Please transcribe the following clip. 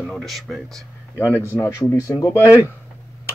No disrespect. Y'all niggas not truly single, but hey.